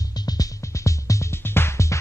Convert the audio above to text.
(no speech)